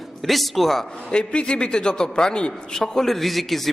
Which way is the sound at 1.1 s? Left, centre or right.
Left.